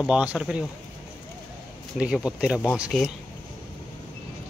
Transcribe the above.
बांस और फिर यो देखियो पत्ते रहा बांस के।